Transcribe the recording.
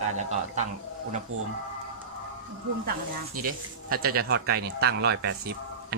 แล้วก็ตั้งอุณหภูมิ อุณหภูมิตั้งอะไร นี่เด้ ถ้าเจ้าจะทอดไก่นี่ตั้ง 180 อัน